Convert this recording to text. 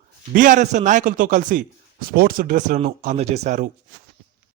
BRS నాయకులతో కలిసి sports డ్రెస్సులను అందజేశారు.